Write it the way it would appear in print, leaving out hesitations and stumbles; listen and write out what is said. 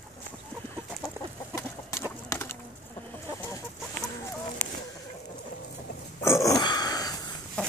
Uh-oh.